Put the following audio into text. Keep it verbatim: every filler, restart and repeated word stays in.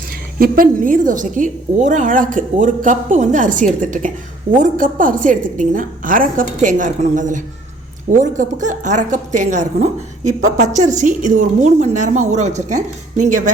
இப்போ நீர் தோசைக்கு ஒரு அழாக்கு ஒரு கப்பு வந்து அரிசி எடுத்துகிட்ருக்கேன். ஒரு கப்பு அரிசி எடுத்துக்கிட்டிங்கன்னா அரை கப் தேங்காய் இருக்கணுங்க. அதில் ஒரு கப்புக்கு அரை கப் தேங்காய் இருக்கணும். இப்போ பச்சரிசி இது ஒரு மூணு மணி நேரமாக ஊற வச்சுருக்கேன். நீங்கள்.